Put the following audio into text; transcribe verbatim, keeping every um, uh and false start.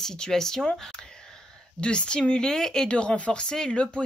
Situations, de stimuler et de renforcer le